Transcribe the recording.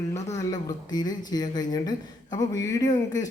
ഉള്ളത് നല്ല വൃത്തിയിൽ ചെയ്യാൻ കഴിഞ്ഞിട്ടുണ്ട്. അപ്പോൾ വീഡിയോ നിങ്ങൾക്ക്.